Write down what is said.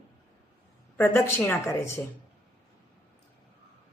પ્રદક્ષિણા કરે છે.